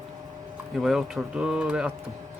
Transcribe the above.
Yuvaya oturdu ve attım.